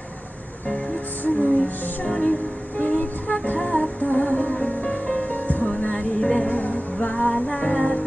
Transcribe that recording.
いつも一緒にいたかった。隣で笑。